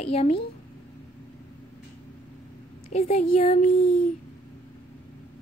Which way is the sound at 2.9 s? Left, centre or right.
Left.